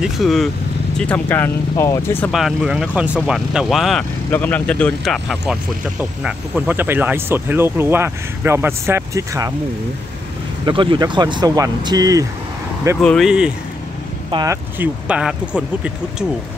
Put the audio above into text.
นี่คือที่ทำการเทศบาลเมืองนครสวรรค์แต่ว่าเรากำลังจะเดินกลับหาก่อนฝนจะตกหนักทุกคนเพราะจะไปไลฟ์สดให้โลกรู้ว่าเรามาแซบที่ขาหมู แล้วก็อยู่นครสวรรค์ที่ เบเวอรี่ พาร์คฮิลพาร์คทุกคนพูดผิดพูดถูก